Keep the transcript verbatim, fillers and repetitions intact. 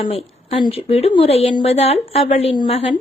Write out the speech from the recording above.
அன்று விடுமுறை என்பதால் அவளின் மகன்.